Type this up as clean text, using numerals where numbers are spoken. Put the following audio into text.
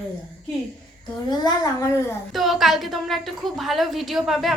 কি? তোরও লাল, আমারও লাল। তো কালকে তোমরা একটা খুব ভালো ভিডিও পাবে।